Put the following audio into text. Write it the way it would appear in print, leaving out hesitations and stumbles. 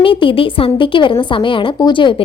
തിഥി സന്ധ്യയ്ക്ക് വരുന്ന സമയമാണ് പൂജവെപ്പിന്.